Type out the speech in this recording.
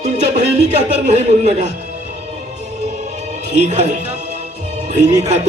तुमच्या बहिणी का तर नाही म्हणू नका. ठीक आहे, बहिणी खातर.